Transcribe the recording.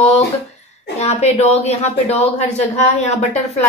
Dog, यहाँ पे dog, यहाँ पे डॉग, हर जगह। यहाँ बटरफ्लाई।